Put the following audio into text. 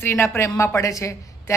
સ્ત્રીના પ્રેમમાં પડે છે.